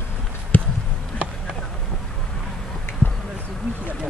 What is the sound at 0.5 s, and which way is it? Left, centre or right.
Basketball bounce, left.